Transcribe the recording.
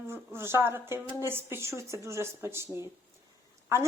вжарити, вони спечуться дуже смачні. А не